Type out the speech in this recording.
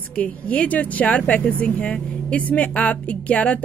के ये जो 4 पैकेजिंग है इसमें आप 11